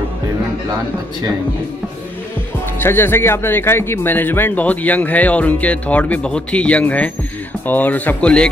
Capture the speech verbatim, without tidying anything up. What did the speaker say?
Payment plan अच्छे हैं इनके। सर, जैसे कि आपने देखा है कि मैनेजमेंट बहुत यंग है और उनके थॉट भी बहुत ही यंग हैं और सबको ले।